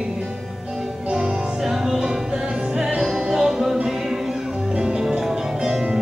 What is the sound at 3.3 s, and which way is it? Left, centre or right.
Music, centre.